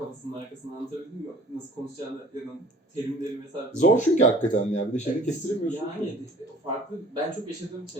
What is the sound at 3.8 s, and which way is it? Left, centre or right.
Speech, left.